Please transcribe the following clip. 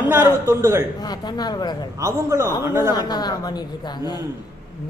தன்னார்வ தொண்டுகள், தன்னார்வலர்கள் அவங்களும் அன்னதானம் பண்ணிட்டு இருக்காங்க.